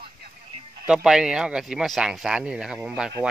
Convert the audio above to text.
ต่อไปนี่เฮาก็สิมาสร้างศาลนี่นะครับผม บ้านเขาวัด